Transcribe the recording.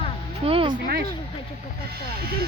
Снимаешь? Хочу покататься.